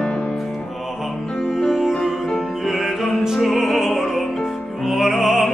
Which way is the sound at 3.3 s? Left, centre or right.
Centre.